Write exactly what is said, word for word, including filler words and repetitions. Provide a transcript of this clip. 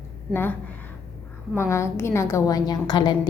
Na mga ginagawa niyang kalandian.